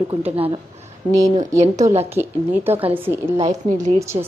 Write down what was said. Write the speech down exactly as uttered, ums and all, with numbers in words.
కోరుకుంటున్నాను. నేను ఎంతో లక్కీ, నీతో కలిసి లైఫ్ని లీడ్ చేస్తాను.